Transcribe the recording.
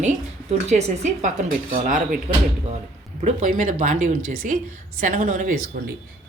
తుడిచేసేసి పక్కన పెట్టుకోవాలి, ఆరబెట్టుకొని పెట్టుకోవాలి. ఇప్పుడు పొయ్యి మీద బాండి ఉంచేసి శనగ నూనె వేసుకోండి.